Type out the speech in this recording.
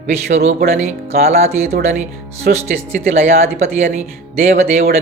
విశ్వరూపుడని, కాలాతీతుడని, సృష్టి స్థితి లయాధిపతి అని, దేవదేవుడని.